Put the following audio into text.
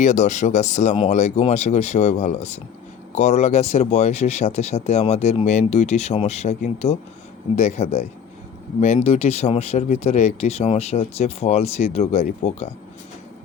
প্রিয় দর্শক, আসসালামু আলাইকুম। আশা করি সবাই ভালো আছেন। করলা গাছের বয়সের সাথে সাথে আমাদের মেন দুইটি সমস্যা কিন্তু দেখা দেয়। মেন দুইটি সমস্যার ভিতরে একটি সমস্যা হচ্ছে ফল ছিদ্রকারী পোকা।